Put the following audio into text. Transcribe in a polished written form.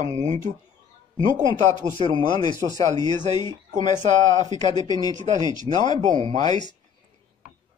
Muito. No contato com o ser humano, ele socializa e começa a ficar dependente da gente. Não é bom, mas.